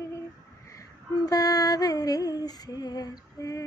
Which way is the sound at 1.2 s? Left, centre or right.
Left.